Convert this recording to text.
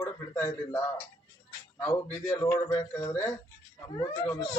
ಕೂಡ ಬಿಡ್ತಾ ಇರ್ಲಿಲ್ಲ. ನಾವು ಬೀದಿಯಲ್ಲಿ ಓಡಬೇಕಾದ್ರೆ ನಮ್ಮ ಮೂತಿಗೆ ಒಂದು.